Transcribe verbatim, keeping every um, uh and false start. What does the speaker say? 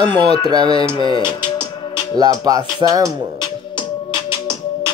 Otra vez, me la pasamos.